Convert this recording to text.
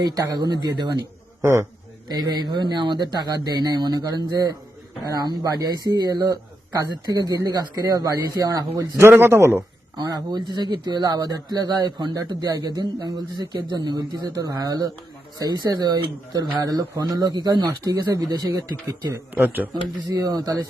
এই টাকাগুলো দিয়ে দেবানি। হ্যাঁ। তো এইভাবে নিয়ে আমাদের টাকা দেয় নাই। মনে করেন যে আর আমি বাড়ি আইছি এলো কাজের থেকে গেলি কাজ করে আর বাড়ি এসে আমার আপু বলছে, জোরে কথা বলো। আমার আপু বলতেছে কি তুই এলো আবার ধরতে যা, এই ফোনটা একটু দেয় দিন। আমি বলতেছি কে জন্য? বলতেছে তোর ভাই হলো সেইছে যে ওই তোর ভাইয়ের হলো ফোন হলো কি কয় নষ্ট হয়ে গেছে, বিদেশে গিয়ে ঠিক করতে হবে। আচ্ছা। আমি বলতেছি ও, তাহলে।